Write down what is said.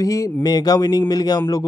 भी mega winning मिल गया हम लोगों।